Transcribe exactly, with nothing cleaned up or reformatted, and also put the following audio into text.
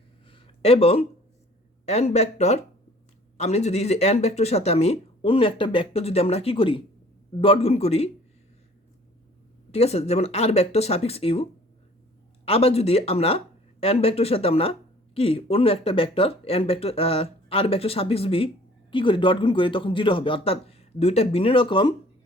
এবং N vector, আমি যদি যে এন ভেক্টরের সাথে আমি অন্য একটা ভেক্টর যদি আমরা কি করি, ডট গুণ করি, ঠিক আছে, যেমন আর vector suffix you, আবার যদি আমরা এন ভেক্টরের সাথে আমরা কি অন্য একটা vector N vector R vector suffix V কি করি, ডট গুণ করি, তখন জিরো হবে। অর্থাৎ দুইটা ভিন্ন রকম।